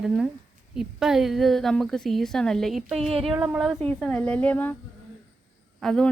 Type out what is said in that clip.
ഇപ്പം ഇത് നമുക്ക് സീസണല്ലേ, ഇപ്പം ഈ എരിവുള്ള മുളക് സീസണല്ലേ അല്ലേ അമ്മ? അതുകൊണ്ട്.